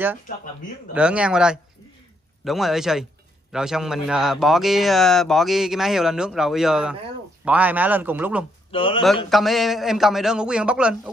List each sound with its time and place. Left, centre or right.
0.9 s speech: centre
8.7 s a man's voice: centre
9.3 s speech: centre